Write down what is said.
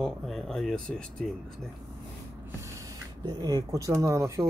ISSTM ですね。で、こちらの表